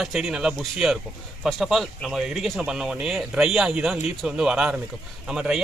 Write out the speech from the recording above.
செடி நல்லா புஷ்ஷியாக இருக்கும். First of all நம்ம இரிகேஷன் பண்ண உடனே ட்ரை ஆகி தான் லீவ்ஸ் வந்து வர ஆரம்பிக்கும். நம்ம ட்ரை